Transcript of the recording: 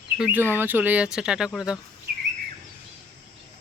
সূর্য মামা চলে যাচ্ছে, টাটা করে দাও।